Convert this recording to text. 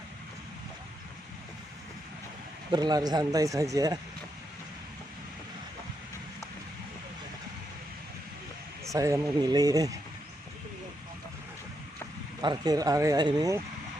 Berlari santai saja. Saya memilih parkir area ini.